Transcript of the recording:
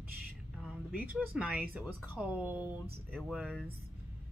The beach was nice. It was cold. It was